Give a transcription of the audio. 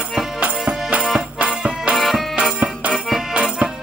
(no speech)